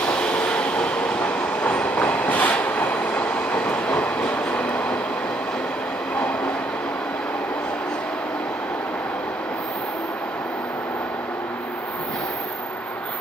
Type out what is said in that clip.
(no speech)